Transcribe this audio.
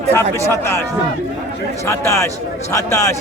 26, 27, 27, 27।